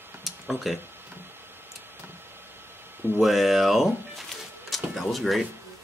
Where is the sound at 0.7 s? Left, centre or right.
Centre.